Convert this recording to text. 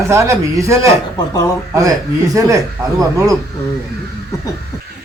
സാറല്ലേ, മീശല്ലേ? പട്ടാളം. അതെ, മീശല്ലേ, അത് വന്നോളും.